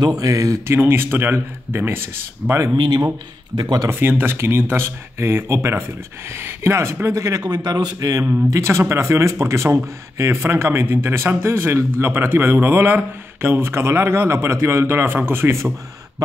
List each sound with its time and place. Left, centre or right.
0.2 s a man's voice: right
0.7 s a man's voice: right
3.5 s speech: right
4.2 s a man's voice: right
8.5 s a man's voice: right